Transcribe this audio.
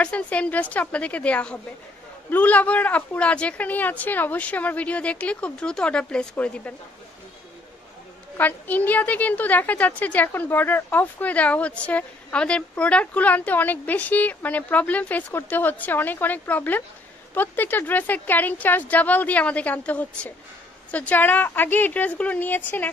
Same ড্রেসটা আপনাদেরকে দেওয়া হবে। ব্লু লাভার আপুরা যেখানেই আছেন অবশ্যই আমার ভিডিও দেখলে খুব দ্রুত অর্ডার প্লেস করে দিবেন, কারণ ইন্ডিয়াতে কিন্তু দেখা যাচ্ছে যে এখন বর্ডার অফ করে দেওয়া হচ্ছে। আমাদের প্রোডাক্টগুলো আনতে অনেক বেশি মানে প্রবলেম ফেস করতে হচ্ছে, অনেক অনেক প্রবলেম। প্রত্যেকটা ড্রেসের carrying charge double দিয়ে আমাদেরকে আনতে হচ্ছে। তো যারা আগে এই ড্রেসগুলো নিয়েছেন।